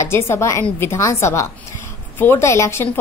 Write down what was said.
Rajya Sabha and Vidhan Sabha for the election.